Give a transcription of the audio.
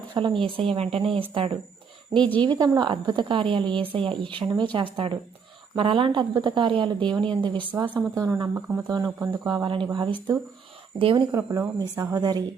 ప్రతిఫలం యేసయ్య వెంటనే ఇస్తాడు. నీ జీవితంలో అద్భుత కార్యాలు యేసయ్య ఈ క్షణమే చేస్తాడు. మరి అలాంటి అద్భుత కార్యాలు దేవుని యందు విశ్వాసముతోనూ నమ్మకముతోనూ పొందుకోవాలని భావిస్తూ దేవుని కృపలో మీ సహోదరి.